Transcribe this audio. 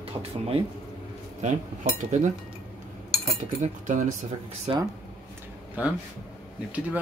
تحط في المية، تمام. نحطه كده، نحطه كده. كنت أنا لسه فاكك الساعة، تمام. نبتدي بقى.